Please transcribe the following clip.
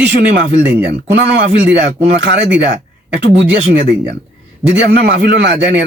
শুনি মাহফিল দেইন যান, কুনানো মাহফিল দিরা, কুন কারে দিরা, একটু বুঝিয়া শুনিয়া দেইন যান। যদি আপনে মাহফিলো না যাইন, এর